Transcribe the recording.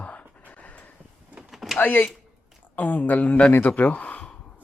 Ay, ay. Ang ganda nito, pre. Oh.